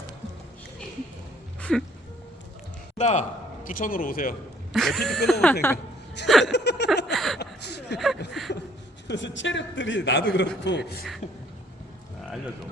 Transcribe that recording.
나 부천으로 오세요. 내가 PT 끊어놓을 테니까. 그래서 체력들이 나도 그렇고. 아, 알려줘.